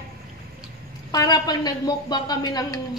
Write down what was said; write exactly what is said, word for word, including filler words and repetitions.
Para pag nagmukbang kami ng